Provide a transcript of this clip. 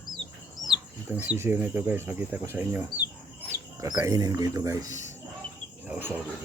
Itong sisiw na ito guys, pakita ko sa inyo. Kakainin ko ito guys. Sausaw ko ito.